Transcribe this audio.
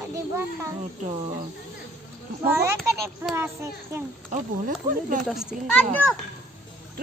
Di botol. Botol. Boleh ke diplastikin? Oh, boleh kok diplastikin. Aduh.